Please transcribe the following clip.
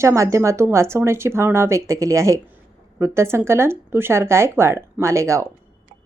माध्यमातून वाचवण्याची भावना व्यक्त केली आहे. वृत्तसंकलन तुषार गायकवाड, मालेगाव.